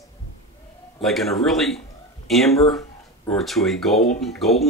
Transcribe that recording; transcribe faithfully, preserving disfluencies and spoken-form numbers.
Like in a really amber or to a golden, golden.